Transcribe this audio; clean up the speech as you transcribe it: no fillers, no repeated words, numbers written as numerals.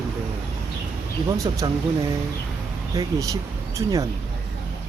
이범석 장군의 120주년.